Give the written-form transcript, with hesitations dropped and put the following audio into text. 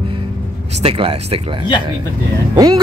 Steak lah, steak lah. Iya, ribet ya. Enggak.